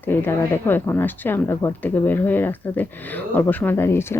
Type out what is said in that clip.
তো এই দাদা দেখো এখন আসছে। আমরা ঘর থেকে বের হয়ে রাস্তাতে অল্প সময় দাঁড়িয়েছিলাম।